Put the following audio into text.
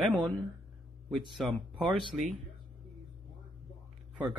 Lemon with some parsley for